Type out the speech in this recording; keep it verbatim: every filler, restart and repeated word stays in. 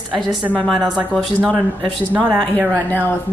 I just in my mind I was like, well, if she's not in, if she's not out here right now with